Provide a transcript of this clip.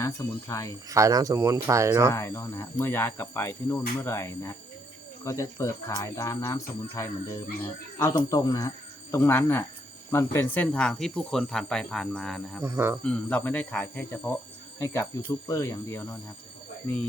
น้ำสมุนไพร ขายน้ำสมุนไพรเนาะ ใช่เนาะนะฮะเมื่อย้ายกลับไปที่นู่นเมื่อไหร่นะ ก็จะเปิดขายร้านน้ำสมุนไพรเหมือนเดิมนะฮะเอาตรงๆนะฮะตรงนั้นน่ะ มันเป็นเส้นทางที่ผู้คนผ่านไปผ่านมานะครับ อ่าฮะ เราไม่ได้ขายแค่เฉพาะให้กับยูทูบเบอร์อย่างเดียวเนาะนะครับ มี